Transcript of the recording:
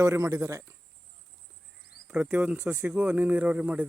ನೀರಾವರಿ ಮಾಡಿದ್ದಾರೆ. ಪ್ರತಿಯೊಂದು ಸಸಿಗೂ ಹನಿ ನೀರಾವರಿ ಮಾಡಿದ್ದಾರೆ.